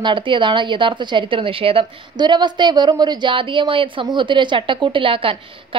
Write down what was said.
നടത്തിയതാണ് യഥാർത്ഥ ചരിത്ര നിഷേധം. ദുരവസ്ഥയെ വെറുമൊരു ജാതീയമായ സമൂഹത്തിലെ ചട്ടക്കൂട്ടിലാക്കാൻ.